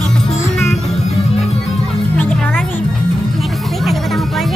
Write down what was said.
Neko snima, negdje prolazi, neko se slika, Ljubo tamo.